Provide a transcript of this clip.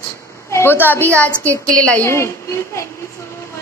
वो तो अभी आज केक के लिए लाई हूँ।